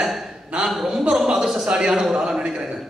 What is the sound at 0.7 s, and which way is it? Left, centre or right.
A man's voice, centre.